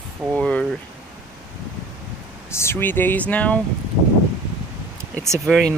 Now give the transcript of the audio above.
For 3 days now. It's a very